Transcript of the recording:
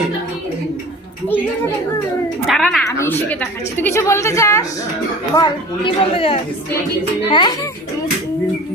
দাঁড়া না, আমি ইসুকে দেখাচ্ছি। তুই কিছু বলতে চাস? বল, কি বলতে চাস? হ্যাঁ।